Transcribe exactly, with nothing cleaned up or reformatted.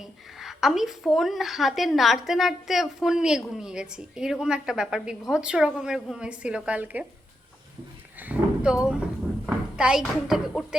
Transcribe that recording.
আমি ফোন হাতে নাড়তে নাড়তে ফোন নিয়ে ঘুমিয়ে গেছি, এরকম একটা ব্যাপার। বিভৎস রকমের ঘুম এসেছিলো কালকে। তো তাই ঘুম থেকে উঠতে।